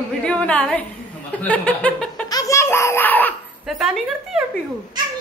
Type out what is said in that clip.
Video बना रहे। शैतानी करती है पीहू।